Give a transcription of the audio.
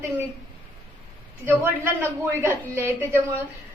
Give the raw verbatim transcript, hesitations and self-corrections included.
त्यांनी तिच्या वडिलांना गोळी घातलेली आहे, त्याच्यामुळं.